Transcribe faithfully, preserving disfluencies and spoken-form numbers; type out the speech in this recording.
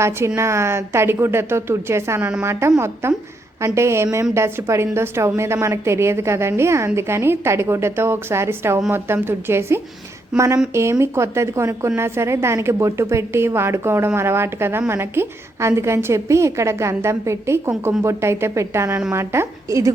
చిన్న తడిగుడ్డతో తుడిచేసాను అనమాట మొత్తం. అంటే ఏమేం డస్ట్ పడిందో స్టవ్ మీద మనకు తెలియదు కదండి, అందుకని తడిగుడ్డతో ఒకసారి స్టవ్ మొత్తం తుడిచేసి, మనం ఏమి కొత్తది కొనుక్కున్నా సరే దానికి బొట్టు పెట్టి వాడుకోవడం అలవాటు కదా మనకి, అందుకని చెప్పి ఇక్కడ గంధం పెట్టి కుంకుమ బొట్టు అయితే పెట్టానన్నమాట. ఇది.